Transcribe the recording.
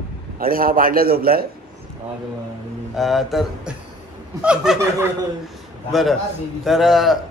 आणि हा भांड्या झोपलाय. तर बरं, तर.